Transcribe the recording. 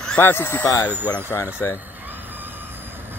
565 is what I'm trying to say.